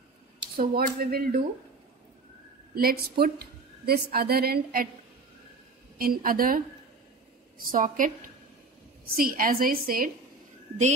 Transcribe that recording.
So what we will do, let's put this other end in other socket. See, as I said, they